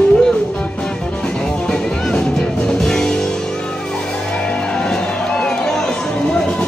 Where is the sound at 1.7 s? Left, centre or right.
Centre.